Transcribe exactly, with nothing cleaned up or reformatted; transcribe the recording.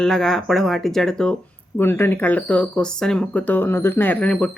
నల్లగా పొడవాటి జడతో, గుండ్రని కళ్ళతో, కొస్సని ముక్కుతో, నుదుటిన ఎర్రని బొట్టు.